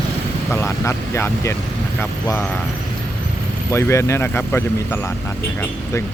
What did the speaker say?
ตลาดนัดยามเย็นนะครับว่า บริเวณนี้นะครับก็จะมีตลาดนัดนะครับ ซึ่ง